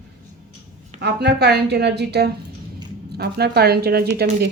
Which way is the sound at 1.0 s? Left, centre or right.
Right.